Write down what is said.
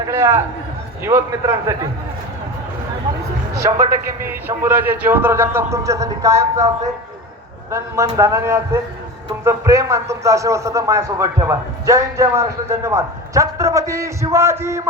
सगळ्या युवक मित्रांसाठी 100% मी शंभूराजे जयवंतराव जगताप तुमच्यासाठी कायमचा असेल, तन मन धनाने असेल. तुमचं प्रेम आणि तुमचा आशीर्वाद सतत माझ्यासोबत ठेवा. जय हिंद, जय महाराष्ट्र, धन्यवाद. छत्रपती शिवाजी.